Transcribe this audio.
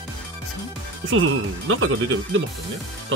そうそうそうそう、何回か出ますよね。